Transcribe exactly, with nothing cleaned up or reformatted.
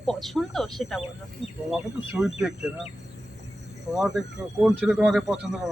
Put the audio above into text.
পছন্দ সেটা বলো। তোমাকে তো সুইট দেখতে না, তোমার কোন ছেলে তোমাকে পছন্দ করবে?